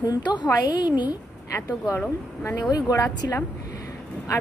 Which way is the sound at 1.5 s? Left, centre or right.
Left.